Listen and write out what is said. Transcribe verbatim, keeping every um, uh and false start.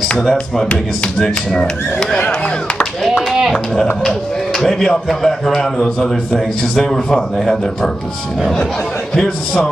So that's my biggest addiction right now. And uh, maybe I'll come back around to those other things, because they were fun. They had their purpose, you know. But here's a song.